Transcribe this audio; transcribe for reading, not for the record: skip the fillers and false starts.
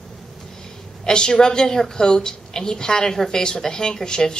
As she rubbed at her coat and he patted her face with a handkerchief,